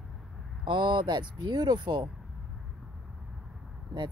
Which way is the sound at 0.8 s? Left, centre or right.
Right.